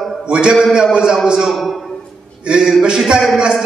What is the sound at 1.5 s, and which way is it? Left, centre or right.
Speech, centre.